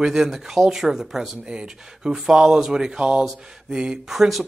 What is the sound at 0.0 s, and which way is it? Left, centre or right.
Speech, centre.